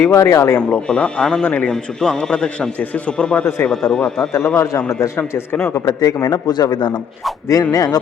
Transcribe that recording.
శ్రీవారి ఆలయం లోపల ఆనంద నిలయం చుట్టూ అంగప్రదక్షిణం చేసి సుప్రభాత సేవ తరువాత తెల్లవారుజామున దర్శనం చేసుకునే ఒక ప్రత్యేకమైన పూజా విధానం. దీనిని అంగ